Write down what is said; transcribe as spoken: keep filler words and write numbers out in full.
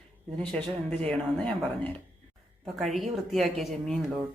ഇതിനുശേഷം എന്ത് ചെയ്യണമെന്ന് ഞാൻ പറഞ്ഞുതരാം. അപ്പോൾ കഴുകി വൃത്തിയാക്കിയ ചെമ്മീനിലോട്ട്.